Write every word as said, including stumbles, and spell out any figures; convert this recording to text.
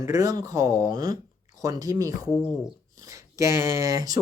เรื่องของคนที่มีคู่ แก